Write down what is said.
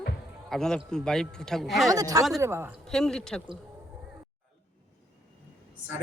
আপনাদের বাড়ির ঠাকুর? আমাদের ঠাকুরের বাবা। ফ্যামিলির ঠাকুর।